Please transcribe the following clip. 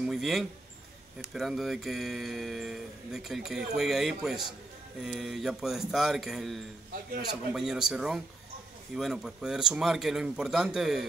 Muy bien, esperando de que el que juegue ahí pues ya pueda estar, que es nuestro compañero Cerrón. Y bueno, pues poder sumar, que es lo importante.